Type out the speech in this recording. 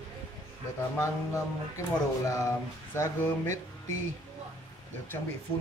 Được mang cái model là Jager Meti, được trang bị full.